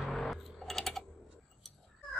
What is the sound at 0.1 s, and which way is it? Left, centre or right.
Typing, centre.